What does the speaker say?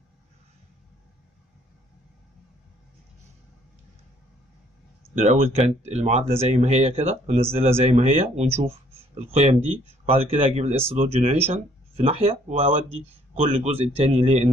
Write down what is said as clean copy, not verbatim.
الأول كانت المعادلة زي ما هي كده، هنزلها زي ما هي ونشوف القيم دي. بعد كده هجيب ال S load generation في ناحية وأودي كل جزء التاني.